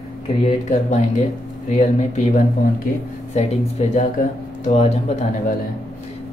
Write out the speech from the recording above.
Create कर पाएंगे Realme P1 phone की सेटिंग्स पे जाकर, तो आज हम बताने वाले हैं।